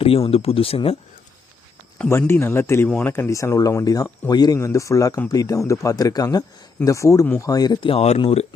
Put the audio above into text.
வந்து புதுசுங்க. வண்டி நல்ல தெளிவான கண்டிஷனில் உள்ள வண்டி தான். ஒயரிங் வந்து ஃபுல்லாக கம்ப்ளீட்டாக வந்து பார்த்துருக்காங்க. இந்த ஃபோர்டு 3600.